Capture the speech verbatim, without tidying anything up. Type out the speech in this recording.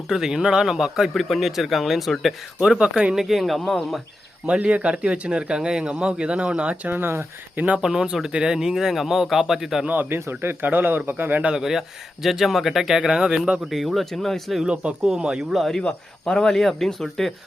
விட்டுருது, என்னடா நம்ம அக்கா இப்படி பண்ணி வச்சிருக்காங்களேன்னு சொல்லிட்டு. ஒரு பக்கம் இன்னைக்கு எங்கள் அம்மா ம- மல்லியை கடத்தி வச்சுன்னு இருக்காங்க. எங்கள் அம்மாவுக்கு எதனா ஒன்று ஆச்சுன்னா நான் என்ன பண்ணுவோன்னு சொல்லிட்டு தெரியாது, நீங்கள் தான் எங்கள் அம்மாவை காப்பாற்றி தரணும் அப்படின்னு சொல்லிட்டு கடவுளை ஒரு பக்கம் வேண்டாத குறையா ஜட்ஜ் அம்மா கிட்ட கேட்குறாங்க. வெண்பா குட்டி இவ்வளோ சின்ன வயசுல இவ்வளோ பக்குவமா இவ்வளோ அறிவா பரவாயில்லையே அப்படின்னு சொல்லிட்டு.